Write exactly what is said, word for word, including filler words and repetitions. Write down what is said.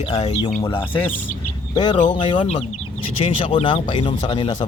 Ay yung molasses. Pero ngayon mag-change ako ng painom sa kanila sa